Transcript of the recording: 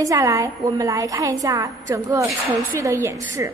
接下来我们来看一下整个程序的演示。